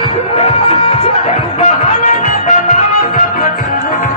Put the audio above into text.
बहाने न बनावा।